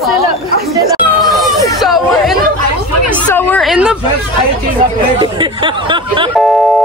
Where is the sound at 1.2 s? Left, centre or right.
Centre.